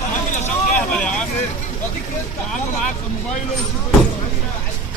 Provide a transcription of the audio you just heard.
يا عم معاك في موبايله.